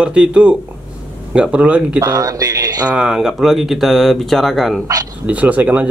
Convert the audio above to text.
Seperti itu nggak perlu lagi kita nggak perlu lagi kita bicarakan, diselesaikan aja.